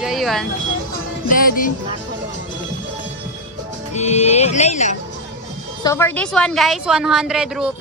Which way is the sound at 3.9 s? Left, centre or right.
Left.